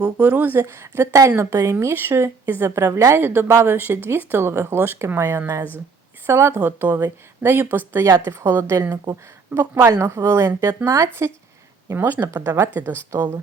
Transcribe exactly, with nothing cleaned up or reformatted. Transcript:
Кукурузи, ретельно перемішую і заправляю, додавши дві столових ложки майонезу. І салат готовий. Даю постояти в холодильнику буквально хвилин п'ятнадцять і можна подавати до столу.